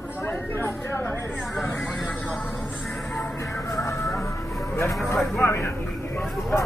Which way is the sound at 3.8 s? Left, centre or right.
Left.